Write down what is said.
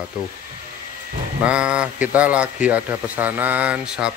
Nah, kita lagi ada pesanan.